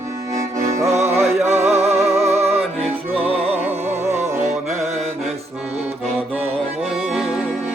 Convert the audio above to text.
Та я нічого не несу додому.